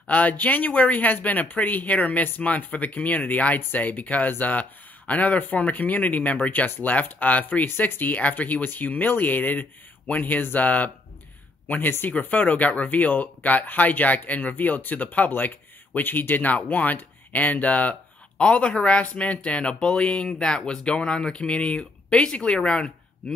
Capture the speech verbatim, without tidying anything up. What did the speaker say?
Uh, January has been a pretty hit or miss month for the community, I'd say, because uh, another former community member just left, uh, three sixty, after he was humiliated when his, uh, when his secret photo got revealed, got hijacked and revealed to the public, which he did not want, and uh, all the harassment and uh, bullying that was going on in the community, basically around